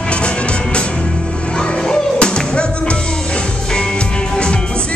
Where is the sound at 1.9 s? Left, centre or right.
Left.